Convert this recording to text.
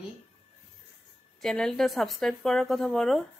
চ্যানেলটা সাবস্ক্রাইব করার কথা বলো।